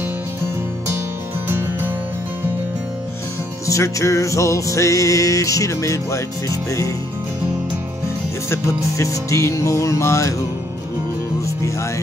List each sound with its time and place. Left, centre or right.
3.6 s music: left
8.5 s music: left